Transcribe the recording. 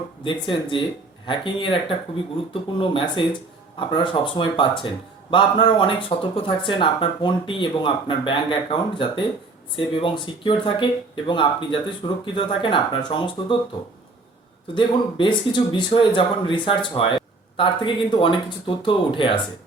দেখছেন যে হ্যাকিংয়ের একটা খুবই গুরুত্বপূর্ণ মেসেজ আপনারা সবসময় পাচ্ছেন বা আপনারা অনেক সতর্ক থাকছেন আপনার ফোনটি এবং আপনার ব্যাংক অ্যাকাউন্ট যাতে সেফ এবং সিকিওর থাকে এবং আপনি যাতে সুরক্ষিত থাকেন আপনার সমস্ত তথ্য। তো দেখুন, বেশ কিছু বিষয়ে যখন রিসার্চ হয় তার থেকে কিন্তু অনেক কিছু তথ্য উঠে আসে।